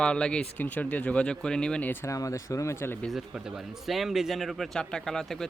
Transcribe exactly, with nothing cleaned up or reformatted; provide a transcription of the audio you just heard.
ভালো লাগে স্ক্রিনশট দিয়ে যোগাযোগ করে নেবেন। এছাড়া আমাদের শোরুমে চাইলে ভিজিট করতে পারেন। সেম ডিজাইনের উপর চারটা কালার থাকবে।